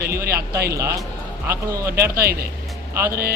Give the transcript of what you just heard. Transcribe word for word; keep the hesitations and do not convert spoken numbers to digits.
Delivery ಆಗ್ತಾ ಇಲ್ಲ, ಆಕಳು ಅಡ್ಡಾಡ್ತಾ ಇದೆ. ಆದರೆ.